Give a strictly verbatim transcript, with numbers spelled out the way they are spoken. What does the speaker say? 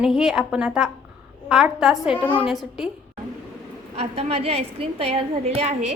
आणि हे आपण आता आठ तास सेटल होण्यासाठी. आता माझे आईस्क्रीम तयार झालेले आहे.